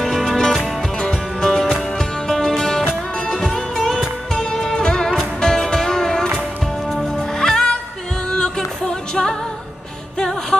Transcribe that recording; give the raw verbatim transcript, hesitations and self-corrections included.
I've been looking for a job. They're